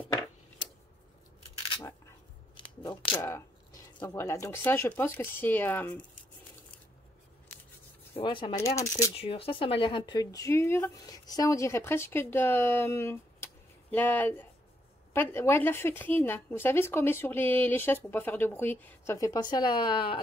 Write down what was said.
Ouais. Donc voilà. Donc ça, je pense que c'est... Ouais, ça m'a l'air un peu dur. Ça m'a l'air un peu dur. Ça, on dirait presque de la... Pas, ouais, de la feutrine. Vous savez ce qu'on met sur les chaises pour pas faire de bruit? Ça me fait penser à